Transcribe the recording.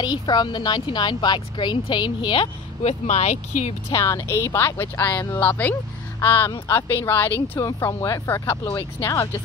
From the 99 Bikes Green Team here with my Cubetown e-bike, which I am loving. I've been riding to and from work for a couple of weeks now. I've just